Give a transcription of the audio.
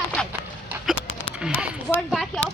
સાહેબ. બાકી.